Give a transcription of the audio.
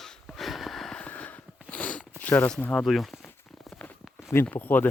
Ще раз нагадую, він походить.